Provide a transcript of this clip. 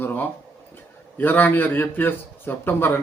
வந்துடும். Year on year EPS September.